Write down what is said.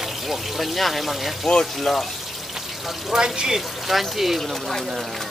Wah, renyah emang ya. Oh, jelas. Crunchy. Crunchy, benar-benar.